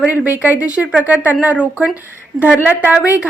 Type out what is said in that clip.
बेकायदेशीर प्रकार त्यांना रोखून धरला. त्यावेळी.